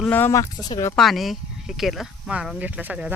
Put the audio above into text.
मागचं सगळं पाणी हे केलं, मारून घेतलं सगळ्या.